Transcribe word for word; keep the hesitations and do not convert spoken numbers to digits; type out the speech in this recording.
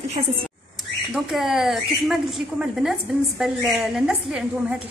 الحساسية. Donc كيف ما قلت لكم البنات، بالنسبة للناس اللي عندهم هاد.